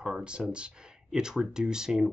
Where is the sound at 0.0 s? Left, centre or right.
Centre.